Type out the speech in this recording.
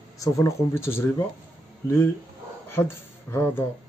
سوف نقوم بتجربة لحذف هذا.